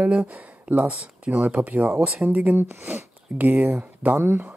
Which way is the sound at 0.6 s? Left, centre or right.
Right.